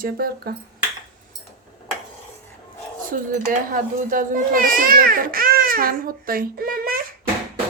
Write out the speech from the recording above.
बरं का. शिजू द्या हा दूध अजून थोडं शिजलं तर छान होतंय.